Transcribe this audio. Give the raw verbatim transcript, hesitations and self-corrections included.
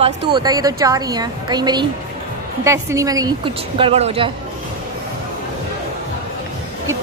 वास्तु होता है, ये तो चार ही हैं, कहीं मेरी डेस्टिनी में कहीं कुछ गड़बड़ हो जाए।